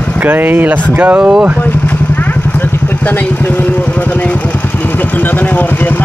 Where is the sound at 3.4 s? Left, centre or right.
Left.